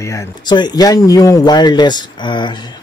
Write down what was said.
Ayan. So, yan yung wireless.